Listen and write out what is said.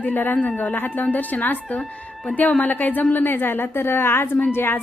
तिला रांजणगावला हात लावून दर्शन असतं, पण तेव्हा मला काही जमलं नाही जायला. तर आज म्हणजे आज.